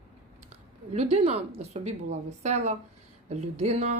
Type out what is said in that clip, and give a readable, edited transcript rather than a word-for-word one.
Людина собі була весела, людина.